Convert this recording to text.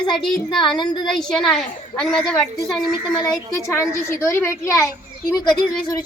साठी इतका आनंददायी क्षण आहे आणि माझ्या वाढदिवसानिमित्त मला इतकी छान जी शिदोरी भेटली आहे ती मी कधीच विसरू.